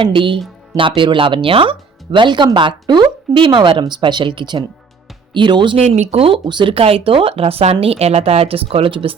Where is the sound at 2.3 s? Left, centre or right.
Right.